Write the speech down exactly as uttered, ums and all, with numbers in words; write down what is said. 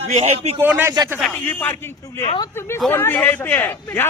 VIP कोण आहे ज्याच्यासाठी ही पार्किंग ठेवली आहे? अहो, तुम्ही कोण व्हीआयपी आहे? या.